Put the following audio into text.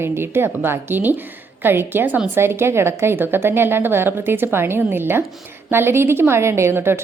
വേണ്ടിയിട്ട്. അപ്പോൾ ബാക്കി ഇനി കഴിക്കുക, സംസാരിക്കുക, കിടക്കുക, ഇതൊക്കെ തന്നെ അല്ലാണ്ട് വേറെ പ്രത്യേകിച്ച് പണിയൊന്നുമില്ല. നല്ല രീതിക്ക് മഴ ഉണ്ടായിരുന്നു കേട്ടോ.